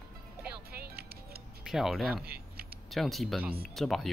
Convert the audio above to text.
漂亮，这样基本这把。